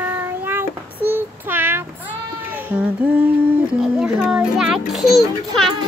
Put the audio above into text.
Kitty cat.